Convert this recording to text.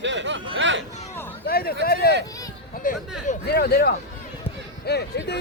사이드, 사이드. 반대. 내려와, 내려와. 예, 1대1.